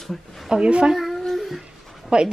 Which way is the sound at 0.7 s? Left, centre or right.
Right.